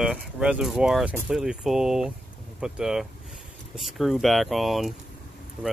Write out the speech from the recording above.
The reservoir is completely full. Put the screw back on.